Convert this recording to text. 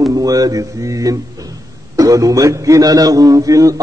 الوارثين. ونمكن لهم في.